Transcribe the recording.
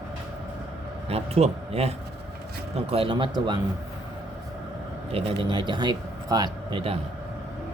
น้ำท่วมเนี่ย ต้องคอยระมัดระวัง แต่ยังไงจะให้พลาดไม่ได้